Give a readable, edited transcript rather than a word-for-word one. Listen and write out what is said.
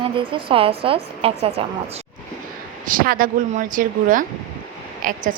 দিয়েছি soya sauce 1 চা চামচ, সাদা গোলমরিচের গুঁড়া 1 চা।